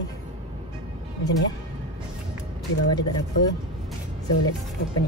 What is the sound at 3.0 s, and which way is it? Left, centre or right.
Speech, left.